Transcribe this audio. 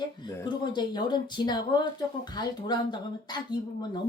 네. 그리고 이제 여름 지나고 조금 가을 돌아온다고 하면 딱 입으면 너무.